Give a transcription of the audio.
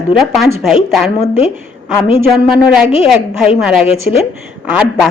দাদুরা 5 ভাই, তার মধ্যে আমি জন্মানোর আগে এক ভাই মারা গেছিলেন, আর